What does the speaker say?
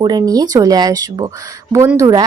করে নিয়ে চলে আসব। বন্ধুরা।